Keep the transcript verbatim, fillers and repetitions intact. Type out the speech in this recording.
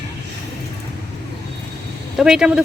তবে এটার মধ্যে।